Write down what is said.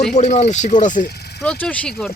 পরিমাণ শিকড় আছে, প্রচুর শিকড়।